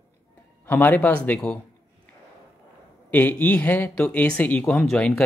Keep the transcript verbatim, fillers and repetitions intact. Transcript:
हमारे पास देखो ए ई है तो ए से ई को हम ज्वाइन कर।